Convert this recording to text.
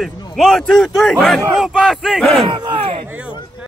1, 2, 3, 4, 5, 6.